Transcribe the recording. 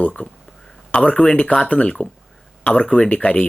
വെക്കും, അവർക്ക് വേണ്ടി കാത്തു നിൽക്കും, അവർക്ക് വേണ്ടി കരയും.